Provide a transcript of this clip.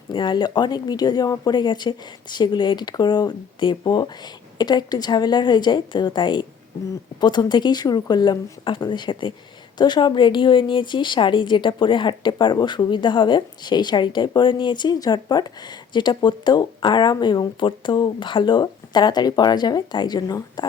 নাহলে অনেক ভিডিও জমা পড়ে গেছে, সেগুলো এডিট করেও দেবো, এটা একটু ঝামেলার হয়ে যায়। তো তাই প্রথম থেকেই শুরু করলাম আপনাদের সাথে। তো সব রেডি হয়ে নিয়েছি, শাড়ি যেটা পরে হাঁটতে পারবো সুবিধা হবে সেই শাড়িটাই পরে নিয়েছি ঝটপট, যেটা পরতেও আরাম এবং পরতেও ভালো, তাড়াতাড়ি পরা যাবে তাই জন্য।